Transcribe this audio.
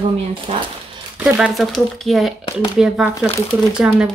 Mięsa. Te bardzo chrupkie, lubię wafle kukurydziane.